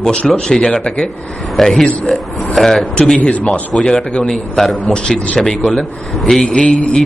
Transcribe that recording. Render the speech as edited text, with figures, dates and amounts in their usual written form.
বসলো, সেই জায়গাটাকে his to be his mosque, ওই জায়গাটাকে উনি তার মসজিদ হিসাবেই করলেন। এই এই।